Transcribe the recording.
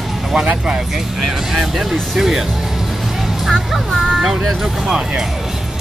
One last try, okay? I am deadly serious. Oh, come on. No, there's no come on here.